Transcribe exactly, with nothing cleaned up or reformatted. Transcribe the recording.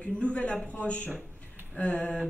Une nouvelle approche euh,